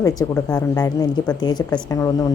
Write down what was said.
വെച്ച് കൊടുക്കാറുണ്ടായിരുന്നു. എനിക്ക് പ്രത്യേകിച്ച് പ്രശ്നങ്ങളൊന്നും.